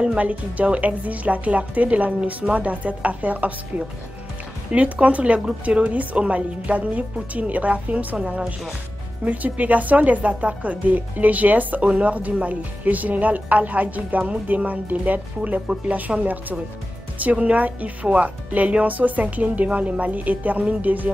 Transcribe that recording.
Malick Diaw exige la clarté de la MINUSMA dans cette affaire obscure. Lutte contre les groupes terroristes au Mali, Vladimir Poutine réaffirme son engagement. Multiplication des attaques de l'EGS au nord du Mali. Le général Al-Hadji Gamou demande de l'aide pour les populations meurtries. Tournoi UFOA, les Lionceaux s'inclinent devant le Mali et terminent deuxième.